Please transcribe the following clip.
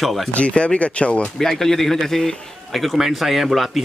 होगा इसका। जी, फैब्रिक अच्छा होगा। भैया आजकल ये देखना, जैसे आजकल कमेंट्स आए हैं बुलाती।